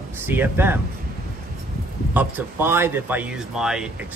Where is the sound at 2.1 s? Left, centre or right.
Centre.